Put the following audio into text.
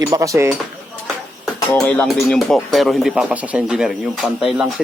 Iba kasi, okay lang din yung po, pero hindi papasa sa engineering. Yung pantay lang siya.